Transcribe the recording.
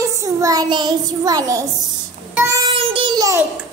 Village, village. 20 lake.